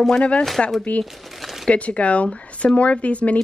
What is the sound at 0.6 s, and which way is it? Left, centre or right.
Speech, left.